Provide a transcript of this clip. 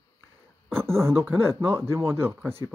Donc هنا عندنا demandeur principal.